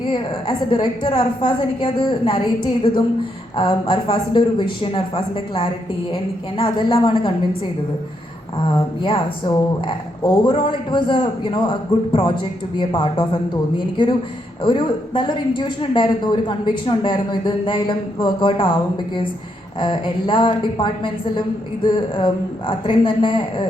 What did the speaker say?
As A director Arfaz എനിക്കത് narrate ചെയ്തതും അർഫാസിന്റെ ഒരു വിഷൻ, അർഫാസിന്റെ ക്ലാരിറ്റി എന്നെ അതെല്ലാമാണ് കൺവിൻസ് ചെയ്തത്. Yeah, so overall it was a good project to be a part of എന്ന് തോന്നി. എനിക്കൊരു നല്ലൊരു ഇൻറ്റ്യൂഷൻ ഉണ്ടായിരുന്നു, ഒരു കൺവിക്ഷൻ ഉണ്ടായിരുന്നു, ഇത് എന്തായാലും വർക്കൗട്ട് ആവും, because എല്ലാ ഡിപ്പാർട്ട്മെൻറ്റ്സിലും ഇത് അത്രയും തന്നെ.